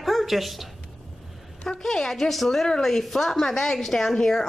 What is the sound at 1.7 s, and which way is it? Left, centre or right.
A woman's voice, centre.